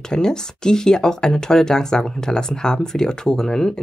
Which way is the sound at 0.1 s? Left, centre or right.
Centre.